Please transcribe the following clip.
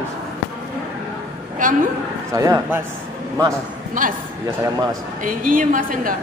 Kamu? Saya. Mas. Mas. Mas. Iya, saya Mas. Iya, Mas Enda.